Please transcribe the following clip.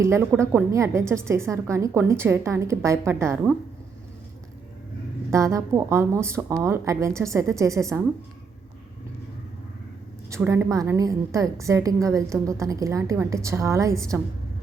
పిల్లలు కూడా కొన్ని అడ్వెంచర్స్ చేశారు, కానీ కొన్ని చేయటానికి భయపడ్డారు. దాదాపు almost all adventures అయితే చేసేసాం. చూడండి మా అనన్య ఎంత ఎగ్జైటింగ్గా వెళ్తుందో, తనకి ఇలాంటివంటే చాలా ఇష్టం.